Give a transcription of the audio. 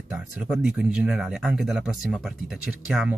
Però dico in generale, anche dalla prossima partita cerchiamo.